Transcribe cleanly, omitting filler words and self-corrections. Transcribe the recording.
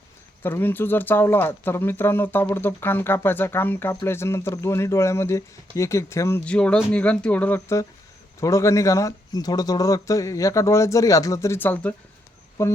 तर विंचू जर चावला तर मित्रांनो ताबडतोब कान कापायचा. कान कापल्याच्या नंतर दोन्ही डोळ्यामध्ये एक एक थेंब, जेवढं निघन तेवढं रक्त, थोडं का निघाना, थोडं थोडं रक्त एका डोळ्यात जरी घातलं तरी चालतं. पण.